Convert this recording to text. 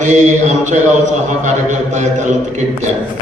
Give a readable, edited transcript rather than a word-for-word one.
आणि आमच्या गावचा हा कार्यकर्ता आहे, त्याला तिकीट द्या.